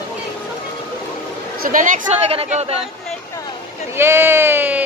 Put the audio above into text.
So the next one, we're gonna go there. Yay!